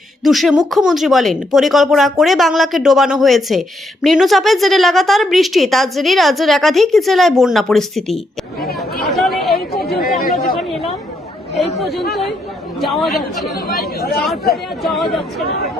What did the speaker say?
দুষে মুখ্যমন্ত্রী বলেন, পরিকল্পনা করে বাংলাকে ডোবানো হয়েছে। নিম্নচাপের জেরে লাগাতার বৃষ্টি, তার জেরে রাজ্যের একাধিক জেলায় বন্যা পরিস্থিতি। আসলে এই পর্যন্ত আমরা যেখানে এলাম এই পর্যন্তই যাওয়া যাচ্ছে, তারপরে আর যাওয়া যাচ্ছে না।